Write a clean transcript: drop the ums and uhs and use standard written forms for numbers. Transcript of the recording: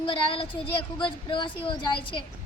ડુંગર આવેલો છે, જે ખૂબ જ પ્રવાસીઓ જાય છે.